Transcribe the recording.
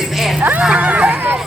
11ค่ะ